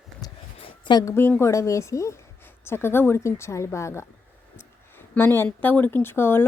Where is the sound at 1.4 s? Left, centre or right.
Left.